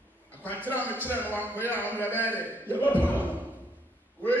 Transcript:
Akwankyerɛ a mekyerɛ no wankɔyɛ a, ɔno ɛbɛyɛ dɛ. Yɛbɛpa no. Wei.